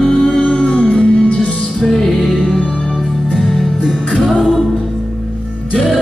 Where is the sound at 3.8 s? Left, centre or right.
Centre.